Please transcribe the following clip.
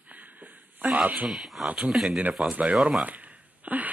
Hatun, hatun kendini fazla yorma.